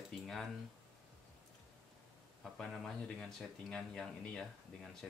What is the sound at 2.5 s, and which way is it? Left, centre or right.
Speech, centre.